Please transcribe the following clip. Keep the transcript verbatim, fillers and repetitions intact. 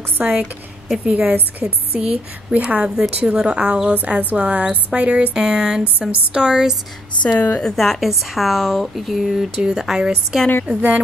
Looks like, if you guys could see, we have the two little owls as well as spiders and some stars. So that is how you do the iris scanner. Then